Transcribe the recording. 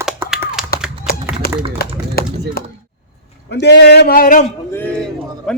Vande Mataram.